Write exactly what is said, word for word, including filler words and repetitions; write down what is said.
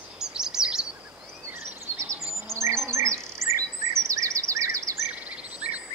(no speech)